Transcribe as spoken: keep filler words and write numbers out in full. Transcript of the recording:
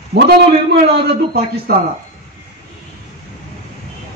ಮೊದಲು ನಿರ್ಮಾಣ ಆದದ್ದು ಪಾಕಿಸ್ತಾನ.